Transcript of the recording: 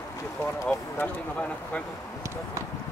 Hier vorne auch, da steht noch einer. Franco.